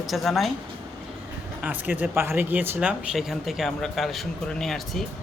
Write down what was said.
শুভেচ্ছা জানাই। আজকে যে পাহাড়ে গিয়েছিলাম সেখান থেকে আমরা কালেকশন করে নিয়ে আসছি।